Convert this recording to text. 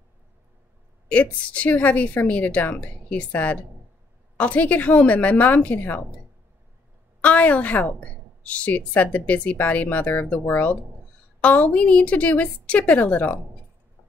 "It's too heavy for me to dump," he said. "I'll take it home and my mom can help." "I'll help," she said the busybody mother of the world. "All we need to do is tip it a little."